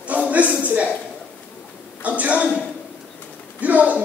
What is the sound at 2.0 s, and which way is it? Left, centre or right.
Speech, right.